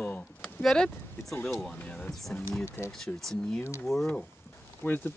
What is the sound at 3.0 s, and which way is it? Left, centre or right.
Speech, centre.